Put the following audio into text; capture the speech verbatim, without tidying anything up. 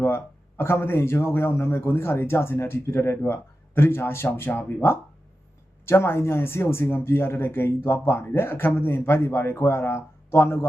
အတွက်အခက်မသိရင်ရုံရောက်ကြောင်နာမည်ဂုဏ်သိက္ခာတွေကျဆင်းတဲ့အထိဖြစ်တတ်တဲ့အတွက်သတိထားရှောင်ရှားပေးပါ။ကျမအင်းညာရင်ဆေးရုံဆေးခန်းပြေးရတဲ့ကိန်းသွားပါနေတယ်အခက်မသိရင်ဗိုက်တွေပါတယ်ခွဲရတာသွားနှုတ်က။